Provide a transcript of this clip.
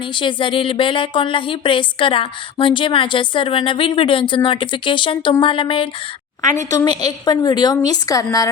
आणि शेजारील bell आयकॉनलाही press करा, म्हणजे माझ्या सर्व नवीन व्हिडिओंचं नोटिफिकेशन तुम्हाला मिळेल आणि तुम्ही एक पण व्हिडिओ मिस करणार.